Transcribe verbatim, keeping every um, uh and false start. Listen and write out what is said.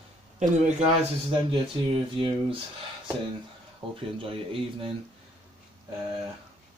Anyway guys, this is M J T Reviews saying hope you enjoy your evening. Uh,